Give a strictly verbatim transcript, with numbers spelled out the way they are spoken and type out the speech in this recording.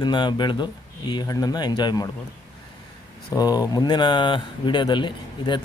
ಇದನ್ನು ಬೆಳೆದು ಈ ಹಣ್ಣನ್ನು ಎಂಜಾಯ್ ಮಾಡ್ಬೋದು. ಸೊ ಮುಂದಿನ ವಿಡಿಯೋದಲ್ಲಿ ಇದೇ.